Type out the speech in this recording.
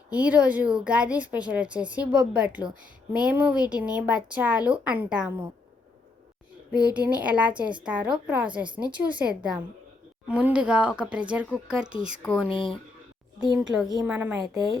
ఈరోజు ఉగాది స్పెషల్ వచ్చేసి బొబ్బట్లు. మేము వీటిని బచ్చాలు అంటాము. వీటిని ఎలా చేస్తారో ప్రాసెస్ని చూసేద్దాం. ముందుగా ఒక ప్రెషర్ కుక్కర్ తీసుకొని దీంట్లోకి మనమైతే